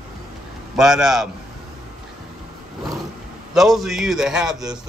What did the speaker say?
But those of you that have this,